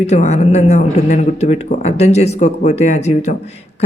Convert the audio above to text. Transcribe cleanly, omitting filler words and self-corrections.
ఆనందంగా ఉంటుందని గుర్తుపెట్టుకో. అర్థం చేసుకోకపోతే ఆ జీవితం.